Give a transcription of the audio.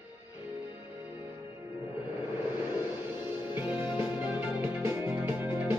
(no speech)